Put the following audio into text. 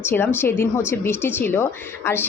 ছিলাম সেদিন হচ্ছে বৃষ্টি ছিল। আর।